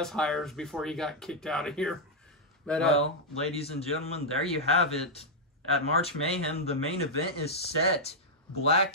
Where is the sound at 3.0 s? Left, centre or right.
Left.